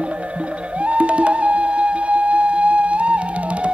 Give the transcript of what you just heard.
(no speech)